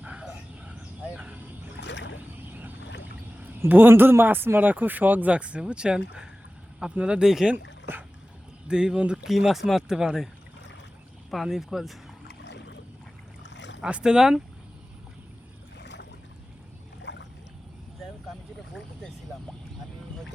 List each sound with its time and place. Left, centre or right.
0.0 s a sound: right
2.5 s vehicle: right
3.7 s speech: right; by 7.5 s centre
7.5 s speech: right
8.6 s speech: centre
9.3 s speech: centre
11.3 s speech: centre
13.8 s speech: centre